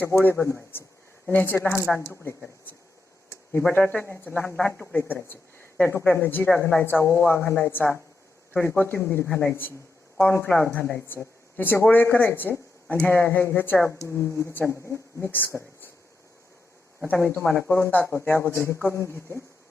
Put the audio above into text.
गोळे बनवायचे आणि ह्याचे लहान लहान तुकडे करायचे. हे बटाटे आणि ह्याचे लहान लहान तुकडे करायचे. त्या तुकड्यामध्ये जिरा घालायचा, ओवा घालायचा, थोडी कोथिंबीर घालायची, कॉर्नफ्लॉवर घालायचं. ह्याचे गोळे करायचे आणि ह्याच्यामध्ये मिक्स करायचे. आता मी तुम्हाला करून दाखवते. अगोदर हे करून घेते.